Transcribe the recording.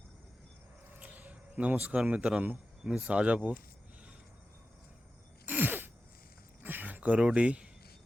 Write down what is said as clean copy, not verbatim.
नमस्कार मित्रांनो, मी साजापूर करोडी.